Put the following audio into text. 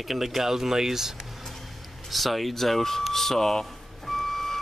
Taking the galvanized sides out, so.